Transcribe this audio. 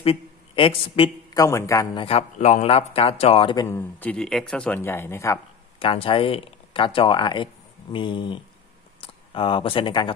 XPIT ก็เหมือนกันนะครับ รองรับการ์ดจอที่เป็น GTX ซะส่วนใหญ่นะครับ การใช้การ์ดจอ RX มี เปอร์เซ็นต์ในการ